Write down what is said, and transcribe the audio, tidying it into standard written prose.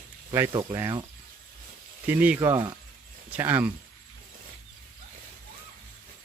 ใกล้ตกแล้ว ที่นี่ก็ ชะอำ